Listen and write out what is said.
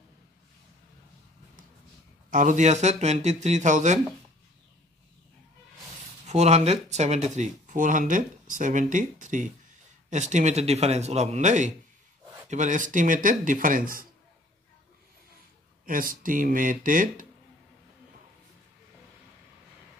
আৰু দি আছে 23,473, 473। Estimated difference ওলাম দেই। এবাৰ এষ্টিমেটেড ডিফাৰেঞ্চ, estimated.